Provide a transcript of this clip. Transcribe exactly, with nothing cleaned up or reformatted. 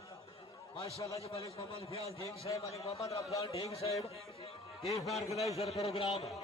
माशाअल्लाह जी। मलिक मोहम्मद फयाज ढींग साहब, मलिक मोहम्मद रमजान ढींग साहब, chief organiser programme.